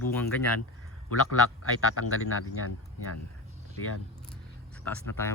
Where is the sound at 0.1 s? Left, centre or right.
Centre.